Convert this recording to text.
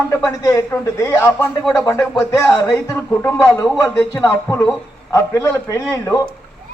పంట పండితే ఎట్లుంటుంది, ఆ పంట కూడా పండకపోతే ఆ రైతుల కుటుంబాలు, వాళ్ళు తెచ్చిన అప్పులు, ఆ పిల్లల పెళ్ళిళ్ళు.